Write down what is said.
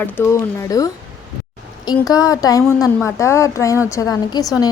ఆడుతూ ఉన్నాడు. ఇంకా టైం ఉందన్నమాట ట్రైన్ వచ్చేదానికి. సో నేను.